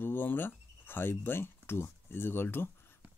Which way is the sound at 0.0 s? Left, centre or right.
Left.